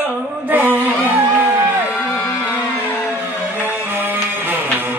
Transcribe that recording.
Down.